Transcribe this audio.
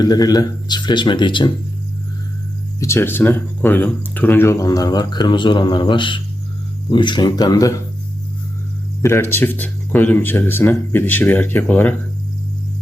Birbirleriyle çiftleşmediği için içerisine koydum. Turuncu olanlar var, kırmızı olanlar var. Bu üç renkten de birer çift koydum içerisine, bir dişi bir erkek olarak.